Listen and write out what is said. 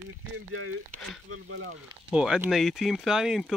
يتيم جاي ينتظر البلابل. وعندنا يتيم ثاني ينتظر.